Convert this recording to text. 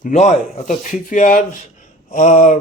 নয়, অর্থাৎ সিপিআর।